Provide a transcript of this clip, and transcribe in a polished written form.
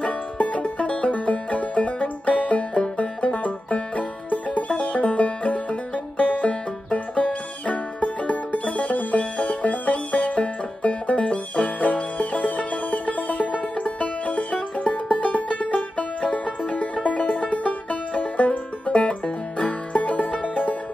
(no speech)